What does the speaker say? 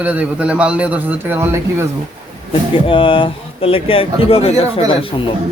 চলে যাইবো, তাহলে মাল নিয়ে 10,000 টাকার মাল নিয়ে কি বেচবো? তাহলে কিভাবে ব্যবসা করা সম্ভব?